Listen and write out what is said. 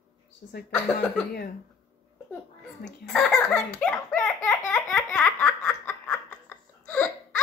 She's like, but I'm on video. It's my camera.